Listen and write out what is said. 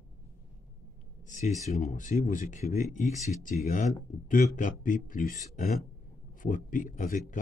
Si seulement si vous écrivez x est égal 2kp plus 1 fois p avec k.